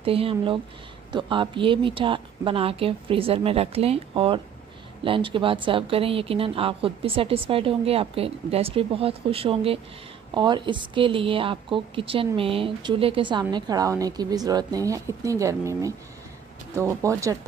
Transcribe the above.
हैं हम लोग। तो आप ये मीठा बना के फ्रीज़र में रख लें और लंच के बाद सर्व करें। यकीनन आप ख़ुद भी सेटिस्फाइड होंगे, आपके गेस्ट भी बहुत खुश होंगे। और इसके लिए आपको किचन में चूल्हे के सामने खड़ा होने की भी ज़रूरत नहीं है इतनी गर्मी में। तो बहुत झटपट।